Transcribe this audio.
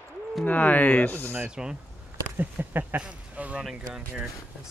Nice. That was a nice one. A running gun here.